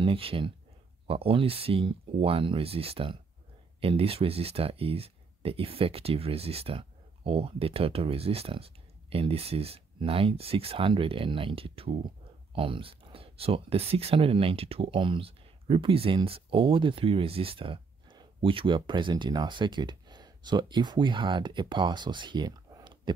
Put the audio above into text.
Connection, we're only seeing one resistor, and this resistor is the effective resistor or the total resistance, and this is 692 ohms. So the 692 ohms represents all the three resistors which were present in our circuit. So if we had a power source here, the